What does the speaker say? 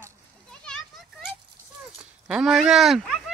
Oh my God.